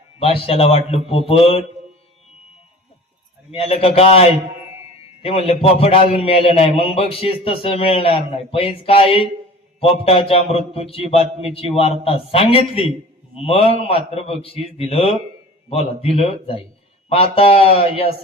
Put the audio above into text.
बादशाला वाटलं पोपट मिळालं का काय? ते म्हणले पोपट अजून मिळालं नाही, मग बक्षीस तसं मिळणार नाही. पैस काय, पोपटाच्या मृत्यूची बातमीची वार्ता सांगितली, मग मात्र बक्षीस दिलं, बोला दिलं जाईल. मग आता या.